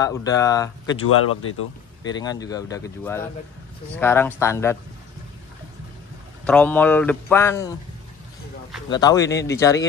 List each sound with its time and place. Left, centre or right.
0.0 s speech: centre
1.0 s speech: left
2.0 s speech: centre
6.4 s speech: centre
8.8 s speech: centre